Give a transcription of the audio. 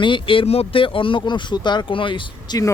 এর মধ্যে অন্য কোনো সুতার কোনো চিহ্ন।